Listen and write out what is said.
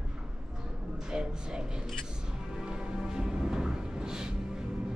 10 seconds.